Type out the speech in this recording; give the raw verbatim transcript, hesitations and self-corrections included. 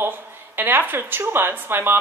And after two months, my mom